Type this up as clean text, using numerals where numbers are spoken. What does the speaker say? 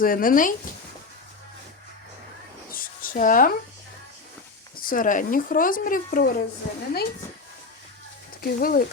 Прорезинений. Ще середніх розмірів, прорезинений. Такий великий.